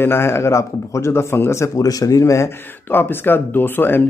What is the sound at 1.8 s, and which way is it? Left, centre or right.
Speech, left.